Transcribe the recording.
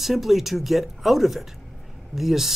Simply to get out of it, the